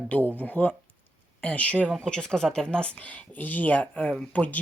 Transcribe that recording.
Довго. Що я вам хочу сказати, в нас є події.